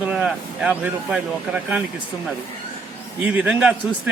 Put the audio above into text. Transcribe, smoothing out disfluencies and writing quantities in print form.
150 రూపాయలు ఒక రకానికి ఇస్తున్నారు. ఈ విధంగా చూస్తే.